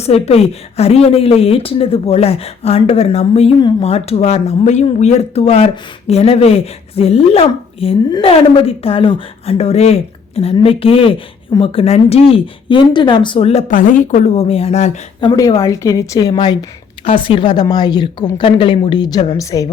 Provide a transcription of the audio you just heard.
யோசேப்பை அரியணையிலே ஏற்றினது போல ஆண்டவர் நம்மையும் மாற்றுவார், நம்மையும் உயர்த்துவார். எனவே எல்லாம் என்ன அனுமதித்தாலும் ஆண்டவரே நன்மைக்கே உமக்கு நன்றி என்று நாம் சொல்ல பழகி கொள்வோமே ஆனால் நம்முடைய வாழ்க்கை நிச்சயமாய் ஆசீர்வாதமாய் இருக்கும். கண்களை மூடி ஜெபம் செய்வோம்.